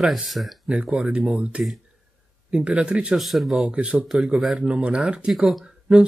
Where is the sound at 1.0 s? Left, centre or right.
Right.